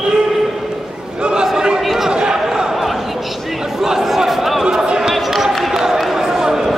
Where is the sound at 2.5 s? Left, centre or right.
Centre.